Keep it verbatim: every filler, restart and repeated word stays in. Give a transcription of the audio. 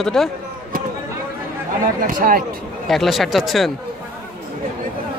কতটা? এক লাখ ষাট। এক লাখ ষাট চাচ্ছেন।